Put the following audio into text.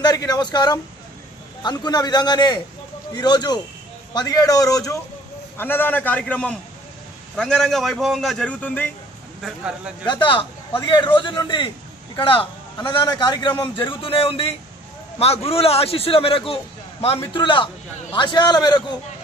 అందరికీ నమస్కారం. అనుకున్న విధంగానే ఈరోజు 17వ రోజు అన్నదాన కార్యక్రమం రంగరంగ వైభవంగా జరుగుతుంది. గత 17 రోజుల నుండి ఇక్కడ అన్నదాన కార్యక్రమం జరుగుతూనే ఉంది. మా గురువుల ఆశీస్సుల మేరకు, మా మిత్రుల ఆశయాల మేరకు.